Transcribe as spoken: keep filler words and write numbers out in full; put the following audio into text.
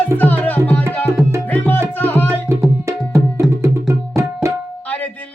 सार माझ्या भीमाचा हाय. अरे दिल्ली.